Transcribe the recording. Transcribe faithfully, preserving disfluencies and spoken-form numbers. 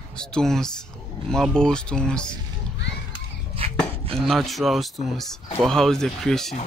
Stones, marble stones, and natural stones for house decoration.